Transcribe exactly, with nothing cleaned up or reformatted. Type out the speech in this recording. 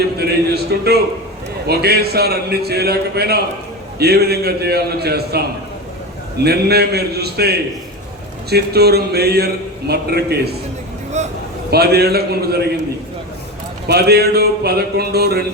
తెలియజేసుకుంటూ, ఒకేసారి అన్ని చేయలేకపోయినా ఏ విధంగా చేయాలో చేస్తాం. నిన్నే మీరు చూస్తే చిత్తూరు mayor murder case పదేళ్లకు ముందు జరిగింది. పదిహేడు పదకొండు రెండు.